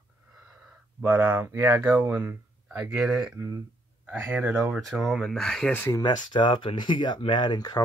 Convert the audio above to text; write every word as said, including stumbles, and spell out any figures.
But, um, yeah, I go and I get it, and I hand it over to him, and I guess he messed up, and he got mad and crumpled.